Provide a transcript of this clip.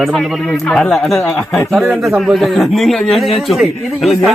ബന്ധപ്പെട്ട് ചോദിക്കുമ്പോൾ അല്ല, അത് സാറേ, എന്താ സംഭവിച്ചത്? നിങ്ങൾ ഞാൻ ചോദിക്കും. അല്ല, ഞാൻ.